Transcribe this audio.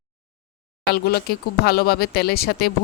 চালগুলোকে খুব ভালোভাবে তেলের সাথে।